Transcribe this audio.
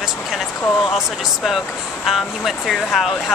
From Kenneth Cole also just spoke. He went through how